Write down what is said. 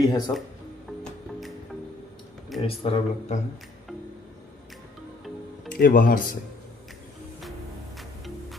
है सब, ये इस तरह लगता है, ये बाहर से।